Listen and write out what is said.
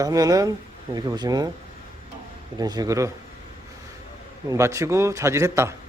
하면은 이렇게 보시면 이런 식으로 마치고 자질했다.